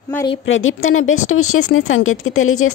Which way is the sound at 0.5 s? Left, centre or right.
Left.